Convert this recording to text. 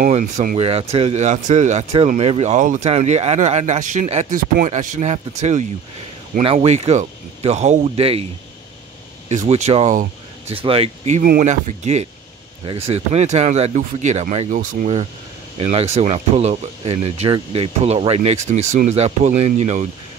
Going somewhere, I tell them all the time. Yeah, I shouldn't, at this point, I shouldn't have to tell you. When I wake up, the whole day is with y'all. Just like, even when I forget, like I said, plenty of times I do forget. I might go somewhere, and like I said, when I pull up and the jerk, they pull up right next to me. As soon as I pull in, you know,